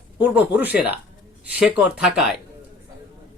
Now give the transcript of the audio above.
পূর্বপুরুষেরা শেকড় থাকায়।